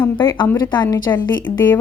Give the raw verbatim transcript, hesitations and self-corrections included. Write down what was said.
పై అమృతాన్ని చల్లి దేవ.